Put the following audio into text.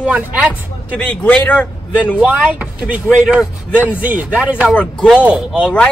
Want X to be greater than Y to be greater than Z. That is our goal, all right?